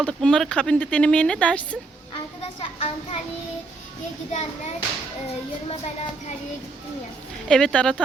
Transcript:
Aldık. Bunları kabinde denemeye ne dersin? Arkadaşlar, Antalya'ya gidenler yoruma "Ben Antalya'ya gittim" yazsın. Evet, Arat.